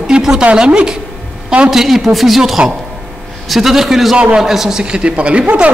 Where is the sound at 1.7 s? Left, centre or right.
Centre.